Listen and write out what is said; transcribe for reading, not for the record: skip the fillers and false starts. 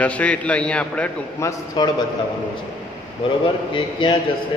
જશે એટલે અહીંયા આપણે ટૂંકમાં સ્થળ બતાવવાનું છે, બરોબર, કે ક્યાં જશે.